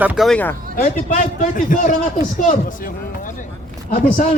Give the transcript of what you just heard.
Stop going ah. 35-34 ang atong score. Abesamis.